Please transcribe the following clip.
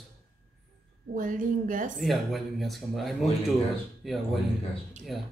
Welding gas? Yeah, oil and gas company. I moved to Oil and gas. Yeah, oil and gas. Yeah.